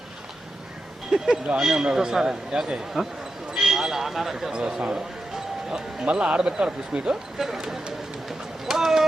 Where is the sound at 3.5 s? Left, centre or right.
Centre.